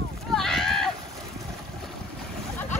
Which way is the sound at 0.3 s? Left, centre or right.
Centre.